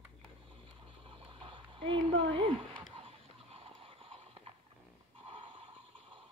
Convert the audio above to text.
Aimbot him.